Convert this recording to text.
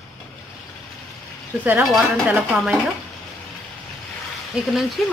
చూసారా వాటర్ అంతా ఎలా ఫామ్ అయిందో. ఇక నుంచి.